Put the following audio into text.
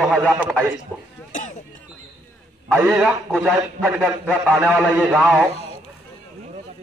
2022 को। आइएगा, कुचाई प्रखंड के अंतर्गत आने वाला ये गांव।